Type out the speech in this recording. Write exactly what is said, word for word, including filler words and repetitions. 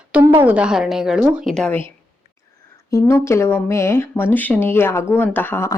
ತುಂಬ ಉದಾಹರಣೆಗಳು ಇದ್ದಾವೆ. ಇನ್ನು ಕೆಲವೊಮ್ಮೆ ಮನುಷ್ಯನಿಗೆ ಆಗುವಂತಹ.